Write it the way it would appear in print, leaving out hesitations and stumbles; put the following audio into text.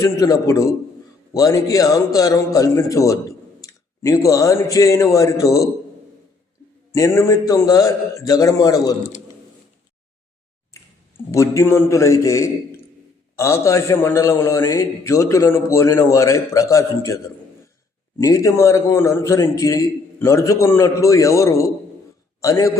ప్రవేశించినప్పుడు వానికి అహంకారం కల్పించవద్దు. నీకు హాని చేయని వారితో నిర్నిమిత్తంగా జగడమాడవద్దు. బుద్ధిమంతులైతే ఆకాశ మండలంలోని జ్యోతులను పోలిన వారై ప్రకాశించెదరు. నీతి మార్గమును అనుసరించి నడుచుకున్నట్లు ఎవరు అనేక.